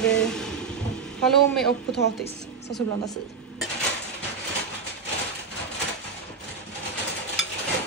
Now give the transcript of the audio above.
Halloumi och potatis som ska blandas i.